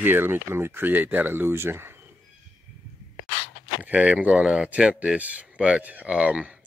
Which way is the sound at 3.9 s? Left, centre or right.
Right.